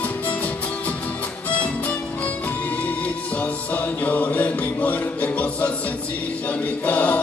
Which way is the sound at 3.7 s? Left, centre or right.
Left.